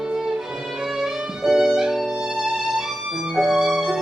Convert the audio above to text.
(no speech)